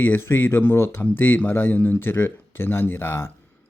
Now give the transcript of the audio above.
예수의 이름으로 담대히 말하였는지를 전하니라.